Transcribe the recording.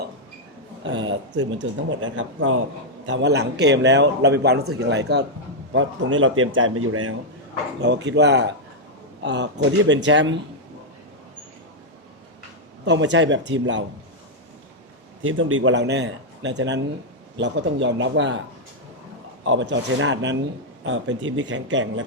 สื่อมวลชนทั้งหมดนะครับ ก็ถามว่าหลังเกมแล้วเรามีความรู้สึกอย่างไรก็เพราะตรงนี้เราเตรียมใจมาอยู่แล้ว เราก็คิดว่า คนที่เป็นแชมป์ ต้องไม่ใช่แบบทีมเรา ทีมต้องดีกว่าเราแน่นะฉะนั้นเราก็ต้องยอมรับว่า อบจชัยนาทนั้นเป็นทีมที่แข็งแกร่งและ